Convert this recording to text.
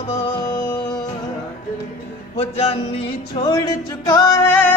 वो जानी छोड़ चुका है।